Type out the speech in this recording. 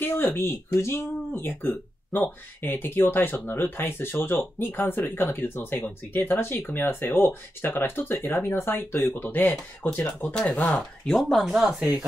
系及び婦人薬の適用対象となる体質症状に関する以下の記述の正誤について正しい組み合わせを下から一つ選びなさいということで、こちら答えは4番が正解。